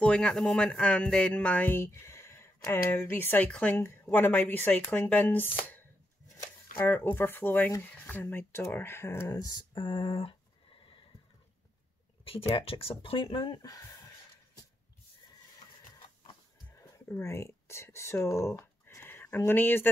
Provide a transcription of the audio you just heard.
At the moment, and then my recycling, one of my recycling bins are overflowing, and my daughter has a paediatrics appointment. Right, so I'm going to use this.